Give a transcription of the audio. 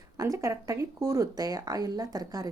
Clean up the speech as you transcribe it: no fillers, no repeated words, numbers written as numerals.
ಅಂದರೆ ಕರೆಕ್ಟಾಗಿ ಕೂರುತ್ತೆ ಆ ಎಲ್ಲ ತರಕಾರಿ.